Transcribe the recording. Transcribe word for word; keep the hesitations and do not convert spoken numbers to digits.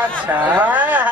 अच्छा।